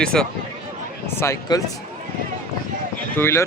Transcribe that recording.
Cycles, two wheeler.